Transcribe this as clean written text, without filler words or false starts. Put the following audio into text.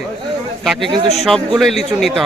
তাকে কিন্তু সবগুলোই লিচু নিতে হবে।